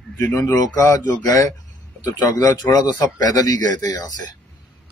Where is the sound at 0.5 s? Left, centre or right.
Left.